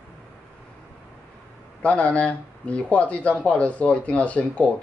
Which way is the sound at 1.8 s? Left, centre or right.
Centre.